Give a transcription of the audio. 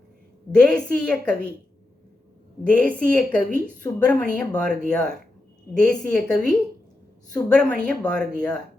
தேசிய கவி, தேசிய கவி சுப்பிரமணிய பாரதியார். தேசிய கவி சுப்பிரமணிய பாரதியார்.